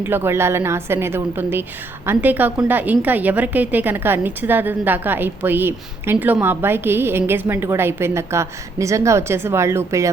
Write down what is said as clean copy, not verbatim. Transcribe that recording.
ఇంట్లోకి వెళ్ళాలని ఆశ అనేది ఉంటుంది. అంతేకాకుండా ఇంకా ఎవరికైతే కనుక నిశ్చితార్థం దాకా అయిపోయి ఇంట్లో మా అబ్బాయికి ఎంగేజ్మెంట్ కూడా అయిపోయిందక్క, నిజంగా వచ్చేసి వాళ్ళు.